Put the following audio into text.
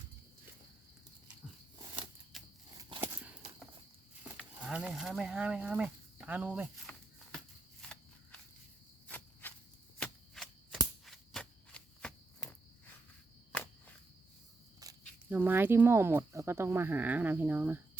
หาไหมหาไหมหาไหมหาไหมหาหนูไหม หน่อไม้ที่หม้อหมดเราก็ต้องมาหานะพี่น้องนะ